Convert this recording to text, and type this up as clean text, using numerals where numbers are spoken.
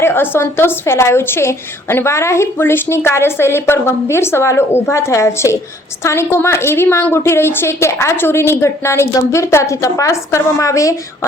અસંતોષ ફેલાયો છે અને વારાહી પોલીસની કાર્યશૈલી પર ગંભીર સવાલો ઊભા થયા છે. સ્થાનિકોમાં એવી માંગ ઉઠી રહી છે કે આ ચોરીની ઘટનાની ગંભીરતાથી તપાસ કરવામાં આવે.